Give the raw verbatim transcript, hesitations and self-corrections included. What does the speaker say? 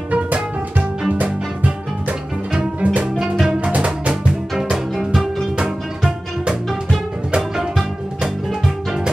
(no speech)